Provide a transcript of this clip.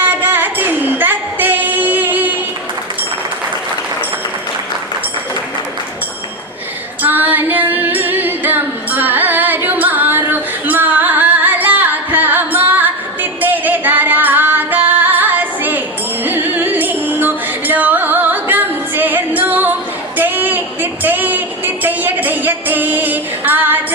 തിന്തത്തേ. ആനന്ദം വരുമാറു മാലാഖമാ തിത്തെരെ തരാകാശേ നിന്നിങ്ങു ലോകം ചേർന്നു തേ തിത്തേ തിത്തയ്യക ദയ്യത്തേ. ആ.